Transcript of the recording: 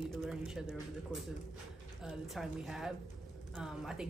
To learn each other over the course of the time we have. I think.